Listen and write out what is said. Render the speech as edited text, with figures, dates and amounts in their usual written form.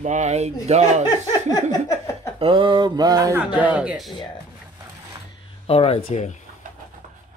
My God. Oh my God. Yeah. All right, here.